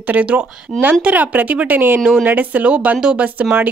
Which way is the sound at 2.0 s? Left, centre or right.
Centre.